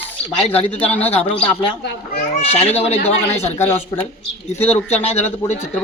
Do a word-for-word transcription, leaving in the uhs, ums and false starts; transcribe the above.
Bite झाली तर त्यांना न घाबरवता आपल्या अ, शाळेजवळ एक दवाखाना आहे, सरकारी हॉस्पिटल, तिथे जर उपचार नाही झाला तर पुढे छत्रपती.